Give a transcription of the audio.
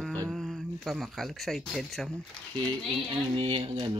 Ah, pamakal excited sa mo. Si ang ini ang ano.